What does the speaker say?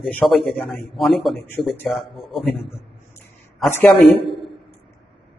সবাইকে জানাই অনেক অনেক শুভেচ্ছা ও অভিনন্দন। আজকে আমি